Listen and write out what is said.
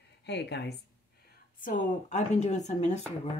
Hey guys, so I've been doing some ministry work.